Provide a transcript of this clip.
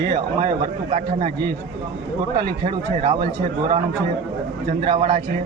જે અમારે વર્તુ કાંઠાના જે ટોટલી ખેડૂત છે, રાવલ છે, ગોરાણું છે, ચંદ્રાવાડા છે.